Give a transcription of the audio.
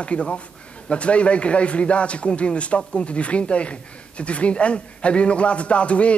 Eraf. Na 2 weken revalidatie komt hij in de stad, komt hij die vriend tegen. Zegt die vriend, en, heb je je nog laten tatoeëren?